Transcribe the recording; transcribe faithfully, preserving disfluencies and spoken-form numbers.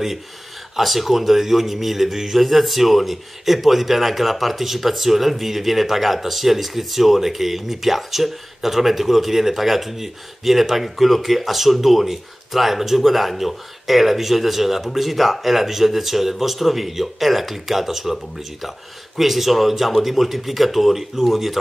A seconda di ogni mille visualizzazioni, e poi dipende anche la partecipazione al video, viene pagata sia l'iscrizione che il mi piace. Naturalmente quello che viene pagato, viene pag- quello che a soldoni trae maggior guadagno è la visualizzazione della pubblicità, è la visualizzazione del vostro video, è la cliccata sulla pubblicità. Questi sono, diciamo, dei moltiplicatori l'uno dietro.